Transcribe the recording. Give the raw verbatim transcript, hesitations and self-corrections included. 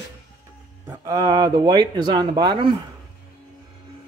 Uh, the white is on the bottom.